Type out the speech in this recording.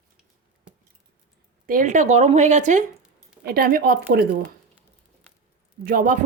তেলটা গরম হয়ে গেছে, এটা আমি অফ করে দেবো। জবা।